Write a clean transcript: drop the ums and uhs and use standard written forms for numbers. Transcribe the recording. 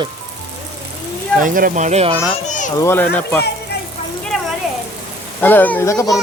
ഭയങ്കര മഴയാണ്. അതുപോലെ തന്നെ അല്ല, ഇതൊക്കെ.